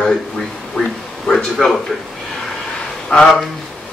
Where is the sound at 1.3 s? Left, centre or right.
Centre.